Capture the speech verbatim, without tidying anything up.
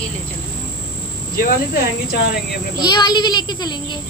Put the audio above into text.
ये वाली तो हैंगी, चार हैंगे अपने पास। ये वाली भी लेके चलेंगे।